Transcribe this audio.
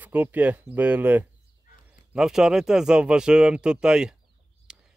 W kupie byli. No wczoraj też zauważyłem tutaj.